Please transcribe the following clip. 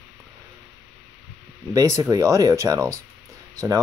Basically audio channels. So now